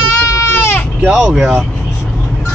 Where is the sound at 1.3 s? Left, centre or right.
Centre.